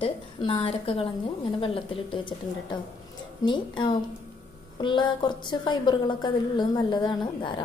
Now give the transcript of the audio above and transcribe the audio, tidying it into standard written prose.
നാരൊക്കെ കളഞ്ഞ് ഇങ്ങനെ വെള്ളത്തിലിട്ട് വെച്ചിട്ടുണ്ട് കേട്ടോ. ഇനി ഉള്ള കുറച്ച് ഫൈബറുകളൊക്കെ അതിലുള്ളത് നല്ലതാണ്.